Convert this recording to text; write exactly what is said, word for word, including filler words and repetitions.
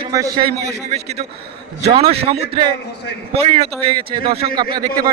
সেই মহাসমাবেশ কিন্তু জনসমুদ্রে পরিণত হয়ে গেছে। দর্শক, আপনারা দেখতে পাচ্ছেন।